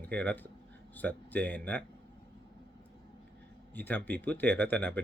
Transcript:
Saṅghe saccena. Idampi buddhe ratanaṃ